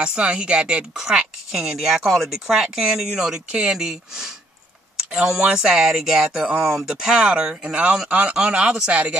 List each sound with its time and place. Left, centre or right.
0.0 s speech: centre